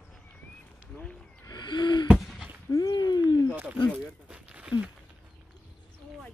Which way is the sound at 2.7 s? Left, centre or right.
Left.